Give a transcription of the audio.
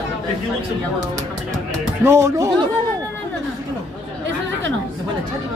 No, no, no. No, no, no, no, no. Eso sí que no.